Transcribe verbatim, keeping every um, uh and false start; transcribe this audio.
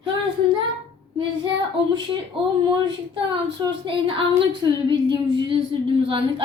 Sonrasında Melisa o, mışı, o mor ışıktan aldı. Sonrasında eline anlık sürdü, bildiğimiz yüzüne sürdüğümüz anlık.